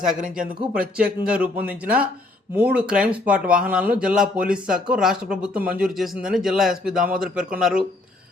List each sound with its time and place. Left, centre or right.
0.2 s speech: right
0.9 s speech: centre